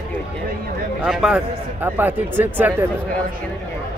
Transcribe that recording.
A partir de 170.